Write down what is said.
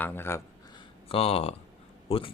นะครับ ก็